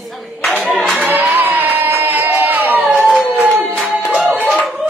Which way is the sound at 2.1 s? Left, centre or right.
Right.